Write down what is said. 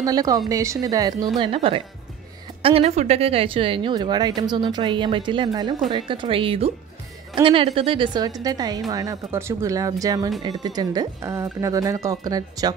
നല്ല കോമ്പിനേഷൻ ഇതായിരുന്നു എന്ന് തന്നെ പറയാം. അങ്ങനെ ഫുഡൊക്കെ കഴിച്ചു കഴിഞ്ഞു. ഒരുപാട് ഐറ്റംസ് ഒന്നും ട്രൈ ചെയ്യാൻ പറ്റില്ല, എന്നാലും കുറേയൊക്കെ ട്രൈ ചെയ്തു. അങ്ങനെ അടുത്തത് ഡെസേർട്ടിന്റെ ടൈമാണ്. അപ്പോൾ കുറച്ച് ഗുലാബ് ജാമുൻ എടുത്തിട്ടുണ്ട്. പിന്നെ അതുപോലെ തന്നെ കോക്കനട്ട്.